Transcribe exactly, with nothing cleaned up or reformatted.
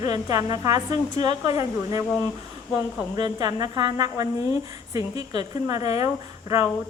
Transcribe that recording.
เรือนจำนะคะ ซึ่งเชื้อก็ยังอยู่ในวงวงของเรือนจำนะคะ ณวันนี้สิ่งที่เกิดขึ้นมาแล้ว เรา